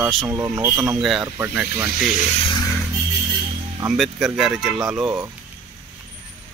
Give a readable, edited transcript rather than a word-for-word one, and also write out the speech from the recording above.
రాష్ట్రంలో నూతనంగా ఏర్పడినటువంటి అంబేద్కర్ గారి జిల్లాలో.